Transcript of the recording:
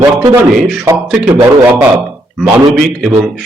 বর্তমানে সবথেকে বড় অভাব মানবিক এবং